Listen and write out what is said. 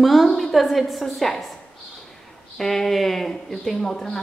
Mami das redes sociais. Eu tenho uma outra.